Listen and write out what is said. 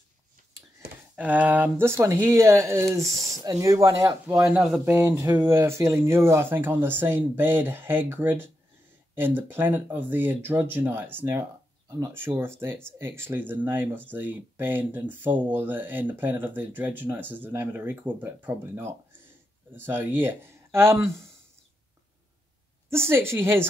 This one here is a new one out by another band who are fairly new, I think, on the scene, Bad Hagrid and the Planet of the Androgynites. Now, I'm not sure if that's actually the name of the band in full, and the Planet of the Androgynites is the name of the record, but probably not. So, yeah. This actually has